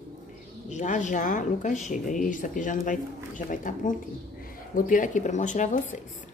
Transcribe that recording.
Já, já, Lucas chega. E isso aqui já não vai, já vai tá prontinho. Vou tirar aqui pra mostrar a vocês.